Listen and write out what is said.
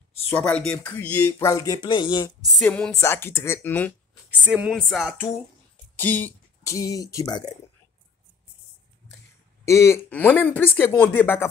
Swa pral gen kriye, pral gen plenyen, se moun sa ki trèt nou, se moun sa tou ki bagay. E mwen menm pliske gon deba k ap.